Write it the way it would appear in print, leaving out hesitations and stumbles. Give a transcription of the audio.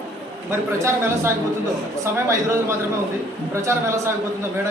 మరి ప్రచారం ఎలా సాగిపోతుందో, సమయం 5 రోజులు మాత్రమే ఉంది, ప్రచారం ఎలా సాగిపోతుందో మేడం.